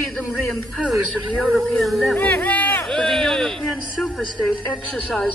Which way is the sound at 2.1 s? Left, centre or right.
Centre.